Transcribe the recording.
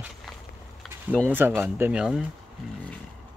농사가 안 되면.